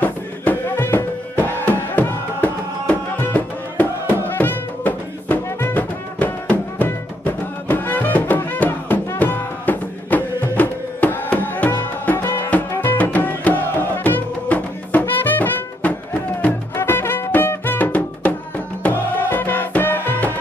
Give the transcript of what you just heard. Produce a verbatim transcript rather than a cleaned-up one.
(no speech)